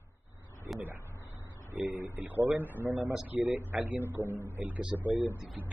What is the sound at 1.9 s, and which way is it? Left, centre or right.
Speech, right.